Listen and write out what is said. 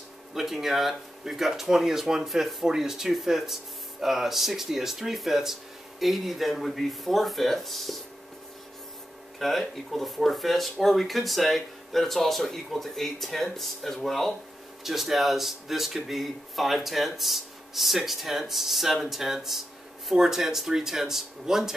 Looking at, we've got 20 as 1/5, 40 as 2/5, 60 as 3/5, 80 then would be 4/5, okay, equal to 4/5. Or we could say that it's also equal to 8/10 as well, just as this could be 5/10, 6/10, 7/10, 4/10, 3/10, 1/10.